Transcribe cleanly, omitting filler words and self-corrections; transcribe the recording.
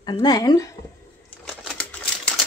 And then